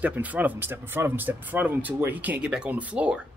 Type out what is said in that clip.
Step in front of him, step in front of him, step in front of him to where he can't get back on the floor.